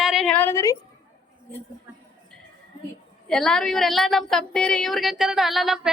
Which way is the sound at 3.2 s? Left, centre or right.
Centre.